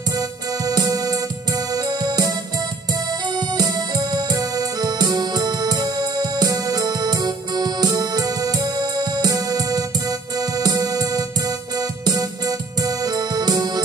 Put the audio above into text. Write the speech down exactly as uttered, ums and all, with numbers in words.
(no speech)